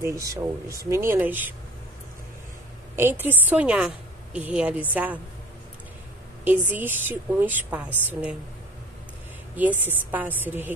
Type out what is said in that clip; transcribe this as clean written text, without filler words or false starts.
Deixa hoje. Meninas, entre sonhar e realizar, existe um espaço, né? E esse espaço, ele